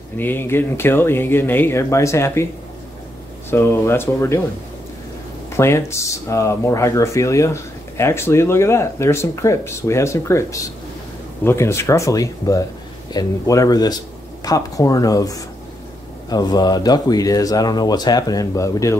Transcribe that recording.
And he ain't getting killed, he ain't getting ate, everybody's happy. So that's what we're doing. Plants, more hygrophilia. Actually, look at that. There's some crypts. We have some crypts. Looking scruffily, but, and whatever this popcorn of duckweed is, I don't know what's happening, but we did a